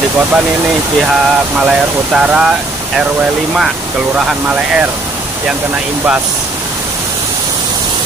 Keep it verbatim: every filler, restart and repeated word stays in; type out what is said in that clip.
Di korban ini pihak Maleer Utara R W lima Kelurahan Maleer yang kena imbas.